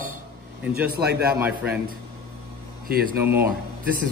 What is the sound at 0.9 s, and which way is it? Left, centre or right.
Speech, right.